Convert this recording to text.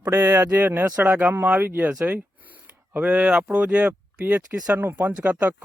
આપણે આજે નેસડા ગામમાં આવી ગયા છે. હવે આપણું જે પીએચ કિસાનનું પંચઘાતક.